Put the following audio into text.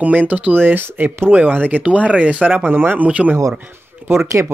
Documentos tú des pruebas de que tú vas a regresar a Panamá, mucho mejor. ¿Por qué?